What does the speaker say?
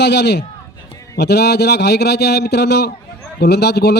झाले, मात्र जरा घाई करायची आहे मित्रांनो. गोलंदाज.